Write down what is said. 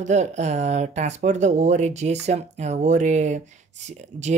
Transfer the over a GSM over a.